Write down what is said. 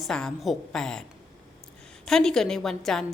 3 6 8 ท่านที่เกิดในวันจันทร์